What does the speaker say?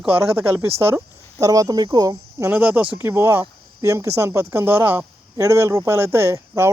అర్హత కల్పిస్తారు. తర్వాత మీకు అన్నదాత సుఖీభవ పిఎం కిసాన్ పథకం ద్వారా 7,000 రూపాయలు అయితే రావడం.